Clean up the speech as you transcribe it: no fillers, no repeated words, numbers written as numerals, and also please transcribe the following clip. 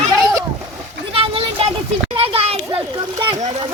ഇത് ഞങ്ങൾ ഉണ്ടാക്കിയ. Guys, welcome back.